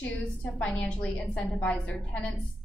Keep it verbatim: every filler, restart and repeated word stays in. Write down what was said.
Choose to financially incentivize their tenants.